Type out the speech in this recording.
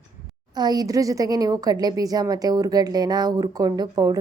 ಇದ್ರ ಜೊತೆಗೆ ನೀವು ಕಡಲೆ ಬೀಜ ಮತ್ತು ಹುರ್ಗಡ್ಲೆನ ಹುರ್ಕೊಂಡು ಪೌಡ್ರ್.